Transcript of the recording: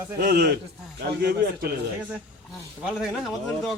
কালকে এক কলে ঠিক আছে, ভালো থাকেন, হ্যাঁ? আমাদের জন্য দোয়া।